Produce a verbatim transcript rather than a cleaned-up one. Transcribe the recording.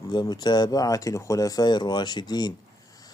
Ve mütebaatil hulefâir raşidin.